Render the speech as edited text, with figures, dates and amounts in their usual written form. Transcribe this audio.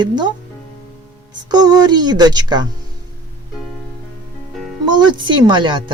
Видно? Сковорідочка. Молодці, малята!